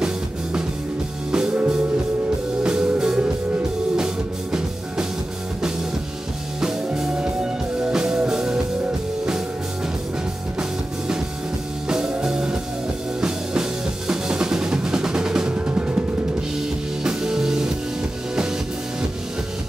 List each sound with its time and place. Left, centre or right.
1.3 s music: centre
2.6 s music: centre
6.6 s music: centre
10.6 s music: centre
13.2 s drum: centre
15.5 s music: right
17.0 s music: centre